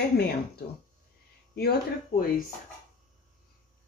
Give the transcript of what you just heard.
Fermento. E outra coisa,